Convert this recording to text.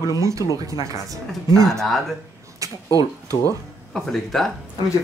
Muito louco aqui na casa. Tá nada. Tipo, ô, tô? Eu falei que tá? A mentira.